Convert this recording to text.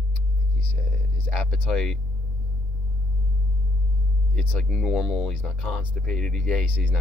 I think he said his appetite, it's like normal. He's not constipated. He's not.